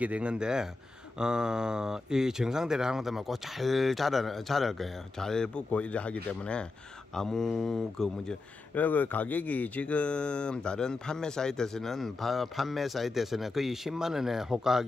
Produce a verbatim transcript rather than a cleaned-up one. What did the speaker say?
된 건데 어, 이 정상대로 하는 것도 잘 자라, 자랄 거예요. 잘 붙고 이래 하기 때문에 아무 그 문제. 그리고 가격이 지금 다른 판매 사이트에서는 파, 판매 사이트에서는 거의 십만 원에 호가.